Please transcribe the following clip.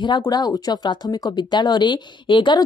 ବେହେରାଗୁଡ଼ା ଉଚ୍ଚ ପ୍ରାଥମିକ ବିଦ୍ୟାଳୟରେ 11।